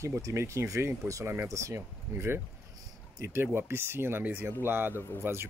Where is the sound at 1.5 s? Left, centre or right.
Right.